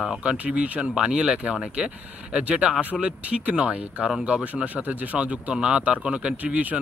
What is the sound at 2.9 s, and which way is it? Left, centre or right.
Speech, centre.